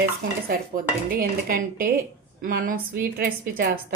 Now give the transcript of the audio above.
వేసుకుంటే సరిపోద్దండి. ఎందుకంటే మనం స్వీట్ రెసిపీ చేస్తాం.